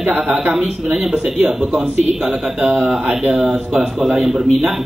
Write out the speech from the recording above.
Kami sebenarnya bersedia berkongsi kalau kata ada sekolah-sekolah yang berminat.